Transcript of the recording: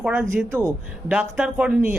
করা যেত, ডাক্তার করেনি।